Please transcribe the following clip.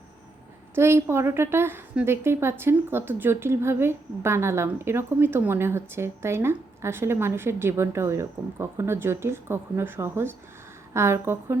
তো এই পরোটাটা দেখতেই পাচ্ছেন কত জটিলভাবে বানালাম, এরকমই তো মনে হচ্ছে, তাই না? আসলে মানুষের জীবনটা ওই রকম, কখনো জটিল, কখনো সহজ, আর কখনো।